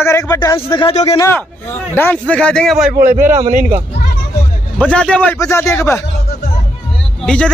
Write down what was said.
अगर एक बार डांस दिखा दोगे ना, डांस दिखा देंगे भाई, बोले बेरा हमने इनका। बजा दे भाई, बजा दे एक बार डीजे।